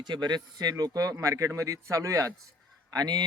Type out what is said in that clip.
बरेचसे लोक मार्केटमध्ये चालू आहे आज आणि.